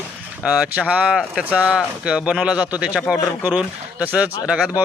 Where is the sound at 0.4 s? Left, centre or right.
Centre.